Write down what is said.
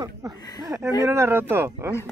Mira Naruto.